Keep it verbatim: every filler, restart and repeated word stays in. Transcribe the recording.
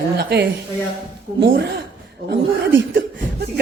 Ang laki. Kaya kung Mura. Ang mura dito. Ba't?